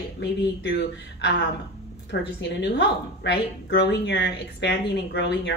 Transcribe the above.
Maybe through purchasing a new home, right? Expanding and growing your